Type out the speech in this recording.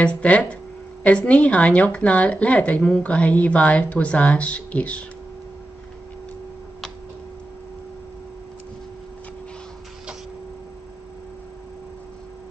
Kezdet, ez néhányaknál lehet egy munkahelyi változás is.